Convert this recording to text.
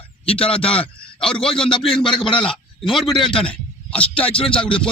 ಈ ಥರ ಅವ್ರಿಗೆ ಹೋಗಿ ಒಂದು ಅಪ್ಲಿಕೇಶನ್ ಬರೋಕೆ ಬರಲ್ಲ, ನೋಡ್ಬಿಟ್ರೆ ಹೇಳ್ತಾನೆ. ಅಷ್ಟು ಎಕ್ಸ್ಪೀರಿಯನ್ಸ್ ಆಗ್ಬಿಟ್ಟಿದೆ.